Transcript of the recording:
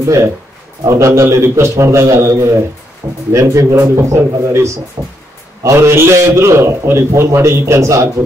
ಅವ್ರು ನನ್ನಲ್ಲಿ ರಿಕ್ವೆಸ್ಟ್ ಮಾಡಿದಾಗ ನನಗೆ ನೆನಪಿಗೆ ಬರೋದು ವಿಲ್ಸನ್ ಫರ್ನಾಂಡಿಸ್. ಅವ್ರು ಎಲ್ಲೇ ಇದ್ರು ಅವ್ರಿಗೆ ಫೋನ್ ಮಾಡಿ ಈ ಕೆಲಸ ಆಗ್ಬೇಕು.